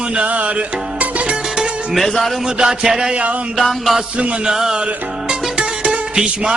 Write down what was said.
Mezarımı da tereyağından kazsınlar. Pişman.